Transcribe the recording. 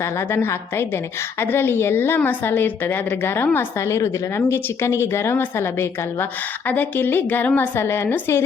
ಅದನ್ನು ಹಾಕ್ತಾ ಇದ್ದೇನೆ. ಅದರಲ್ಲಿ ಎಲ್ಲ ಮಸಾಲೆ ಇರ್ತದೆ, ಆದರೆ ಗರಂ ಮಸಾಲೆ ಇರುವುದಿಲ್ಲ. ನಮಗೆ ಚಿಕನಿಗೆ ಗರಂ ಮಸಾಲ ಬೇಕಲ್ವಾ, ಅದಕ್ಕೆ ಇಲ್ಲಿ ಗರಂ ಮಸಾಲೆಯನ್ನು ಸೇರಿಸಿ.